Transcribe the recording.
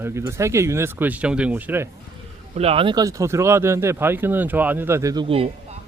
여기도 세계 유네스코에 지정된 곳이래. 원래 안에까지 더 들어가야 되는데 바이크는 저 안에다 대두고.